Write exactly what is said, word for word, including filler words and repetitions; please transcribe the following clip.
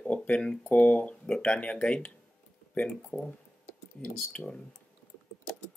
OpenCore Dortania guide, OpenCore install.